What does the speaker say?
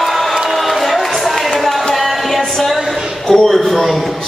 They're excited about that. Yes, sir. Corey from